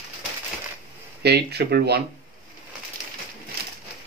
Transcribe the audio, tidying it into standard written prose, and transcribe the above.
8111.